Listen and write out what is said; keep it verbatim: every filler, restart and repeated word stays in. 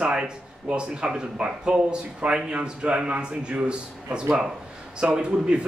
Site was inhabited by Poles, Ukrainians, Germans, and Jews as well. So it would be